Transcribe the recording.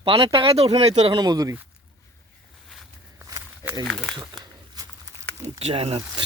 পানের টাকায় তো ওঠে নাই তোর এখনো মজুরি। এই দর্শক, চায়না।